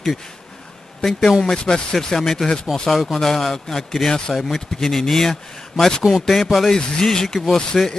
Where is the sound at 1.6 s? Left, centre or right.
Centre.